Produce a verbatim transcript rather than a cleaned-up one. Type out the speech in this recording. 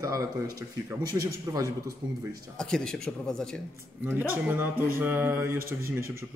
Ale to jeszcze chwilkę. Musimy się przeprowadzić, bo to jest punkt wyjścia. A kiedy się przeprowadzacie? No liczymy na to, że jeszcze w zimie się przeprowadzimy.